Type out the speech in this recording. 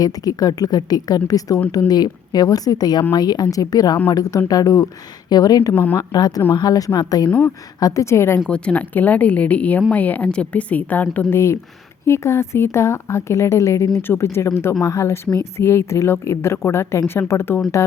చేతికి కట్లు కట్టి కనిపిస్తూ ఉంటుంది. ఎవరు సీత ఈ అమ్మాయి అని చెప్పి రామ్ అడుగుతుంటాడు. ఎవరేంటి మామ, రాత్రి మహాలక్ష్మి అత్తయ్యను హత్య చేయడానికి వచ్చిన కిలాడి లేడీ ఈ అమ్మాయే అని చెప్పి సీత అంటుంది. ఇక సీత ఆ కిలాడి లేడీని చూపించడంతో మహాలక్ష్మి, సిఐ త్రిలోక్ ఇద్దరు కూడా టెన్షన్ పడుతూ ఉంటారు.